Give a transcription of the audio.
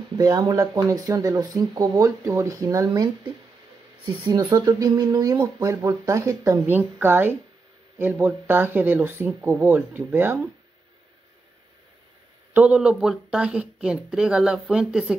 Veamos la conexión de los 5 voltios originalmente. Si nosotros disminuimos, pues el voltaje también cae, el voltaje de los 5 voltios. Veamos. Todos los voltajes que entrega la fuente se